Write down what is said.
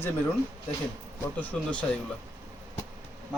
যে মেরুন, দেখেন কত সুন্দর শাড়িগুলো।